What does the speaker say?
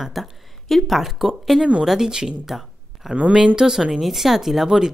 Il parco e le mura di cinta. Al momento sono iniziati i lavori.